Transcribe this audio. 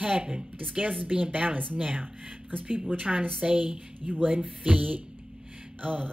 Happened. The scales is being balanced now because people were trying to say you wasn't fit.